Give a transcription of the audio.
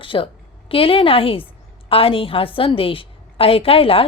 केले नाहीस आणि हा संदेश ऐकायला.